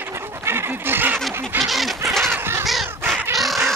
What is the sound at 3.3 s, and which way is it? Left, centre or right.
Duck, centre.